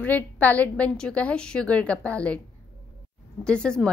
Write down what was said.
Favourite palette बन चुका है शुगर का palette. This is.